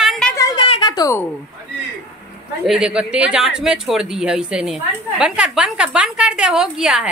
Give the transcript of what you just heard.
अंडा जल जाएगा तो। ये देखो तेज आंच में छोड़ दी है इसे ने। बंद कर, बंद कर, बंद कर दे, हो गया है।